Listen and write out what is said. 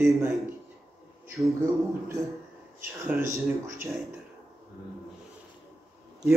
Demang deydi. Chunki o'tni chiqarishini kuchaytiradi.